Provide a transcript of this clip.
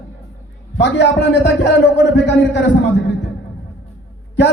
બાકી આપણા નેતા ક્યારે લોકોને ભેગા નહીં કરે સામાજિક રીતે. ક્યારે?